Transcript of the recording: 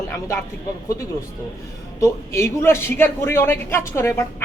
আমি তো আর্থিকভাবে ক্ষতিগ্রস্ত। তো এইগুলো স্বীকার করে অনেকে কাজ করে, বাট।